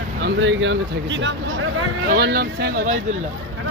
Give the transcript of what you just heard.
আমরা এই গ্রামে থাকি। আমার নাম শেখ ওবায়দুল্লাহ।